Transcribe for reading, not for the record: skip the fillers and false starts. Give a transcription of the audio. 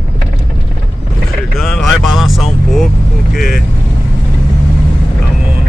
Chegando, vai balançar um pouco porque estamos